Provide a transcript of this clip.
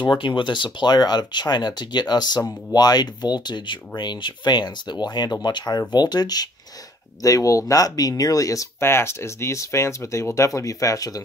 Working with a supplier out of China to get us some wide voltage range fans that will handle much higher voltage. They will not be nearly as fast as these fans, but they will definitely be faster than